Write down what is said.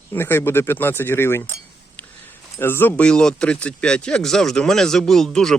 Нехай буде 15 гривень. Зобило 35. Як завжди, у мене зобил дуже.